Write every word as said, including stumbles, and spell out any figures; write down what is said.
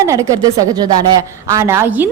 நடக்கிறது சகஜம் தானே. ஆனா இந்த